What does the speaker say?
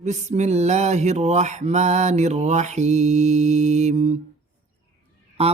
বিসমিল্লাহির রহমানির রহিম।